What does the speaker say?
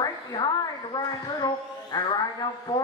Right behind Ryan Little, and Ryan Young 4.